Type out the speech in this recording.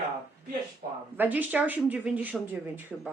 Bierz pan. 28,99 chyba.